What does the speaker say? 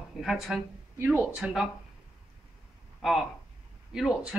你看撑一落撑裆啊，一落撑。